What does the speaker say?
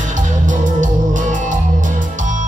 Mi amor.